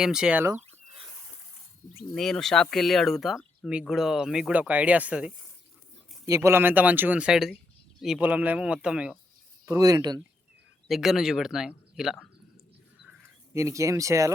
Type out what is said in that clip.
ఏం చేయాలో నేను షాప్కి వెళ్ళి అడుగుతా, మీకు కూడా ఒక ఐడియా వస్తుంది. ఈ పొలం ఎంత మంచిగా ఉంది సైడ్ది, ఈ పొలంలో ఏమో మొత్తం ఇగో పురుగు తింటుంది. దగ్గర నుంచి పెడుతున్నాయి ఇలా. దీనికి ఏం చేయాలో.